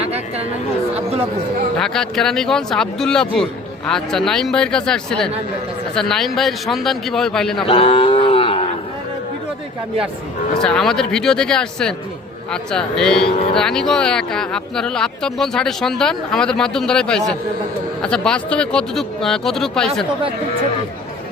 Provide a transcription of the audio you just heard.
আবদুল্লাপুর। ঢাকা কেরানীগঞ্জ আবদুল্লাপুর। আচ্ছা, নাইম ভাইয়ের কাছে আসছিলেন। আচ্ছা, নাইম ভাইয়ের সন্ধান কিভাবে পাইলেন আপনারা? ভিডিও দেখে আমি আসছি। আচ্ছা, আমাদের ভিডিও দেখে আসছেন। আচ্ছা, এই রানীগঞ্জ এক আপনার হলো আফতাবগঞ্জ হাটের সন্ধান আমাদের মাধ্যম দ্বারাই পাইছেন। আচ্ছা, বাস্তবে কতটুকু পাইছেন? বাস্তবে একদম সঠিক।